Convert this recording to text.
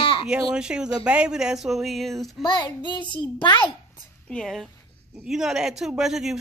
Yeah, when she was a baby, that's what we used. But did she bite? Yeah. You know that toothbrush that you